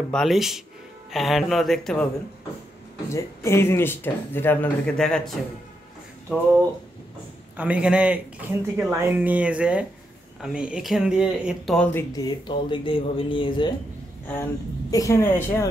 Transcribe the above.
বালিশ। অ্যান্ড আপনারা দেখতে পাবেন যে এই জিনিসটা যেটা আপনাদেরকে দেখাচ্ছি আমি, তো আমি এখান থেকে লাইন নিয়ে যে আমি এখান দিয়ে এর তল দিক দিয়ে এইভাবে নিয়ে যে অ্যান্ড এখানে এসে।